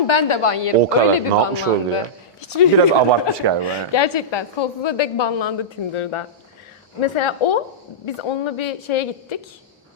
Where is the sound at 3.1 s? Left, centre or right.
Right.